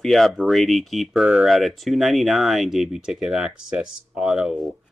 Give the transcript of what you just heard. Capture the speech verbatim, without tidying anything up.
Brady Keeper at a two ninety-nine debut ticket access auto.